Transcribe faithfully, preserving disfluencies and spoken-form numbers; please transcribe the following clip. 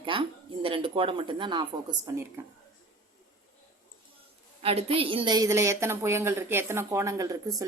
இந்த ரெண்டு கோடை மட்டும்தான் நான் ஃபோக்கஸ் பண்ணியிருக்கேன். அடுத்து இந்த இதில் எத்தனை புயங்கள் இருக்குது, எத்தனை கோணங்கள் இருக்குது சொல்லி.